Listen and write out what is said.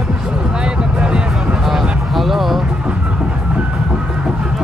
Halo?